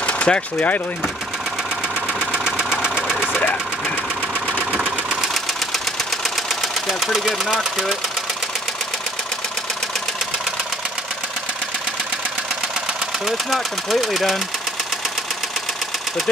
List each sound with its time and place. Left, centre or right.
0.0 s speech: left
2.1 s engine: centre
6.5 s engine knocking: centre
7.5 s speech: centre
13.2 s speech: centre